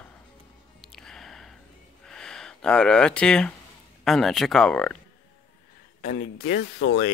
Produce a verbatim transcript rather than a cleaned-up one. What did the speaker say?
Naruto and recovered. And Gisli.